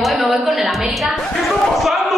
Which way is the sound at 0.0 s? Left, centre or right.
Centre.